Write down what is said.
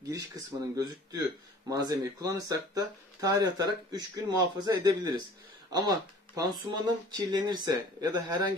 Giriş kısmının gözüktüğü malzemeyi kullanırsak da tarih atarak 3 gün muhafaza edebiliriz. Ama pansumanım kirlenirse ya da herhangi